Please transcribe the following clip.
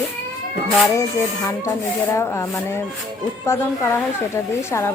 ঘরে যে ধানটা নিজেরা মানে উৎপাদন করা হয় সেটা দিয়ে সারা।